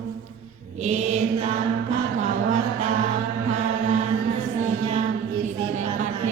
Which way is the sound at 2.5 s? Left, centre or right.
Right.